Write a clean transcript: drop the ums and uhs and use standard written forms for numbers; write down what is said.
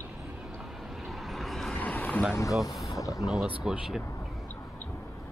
Bank of Nova Scotia.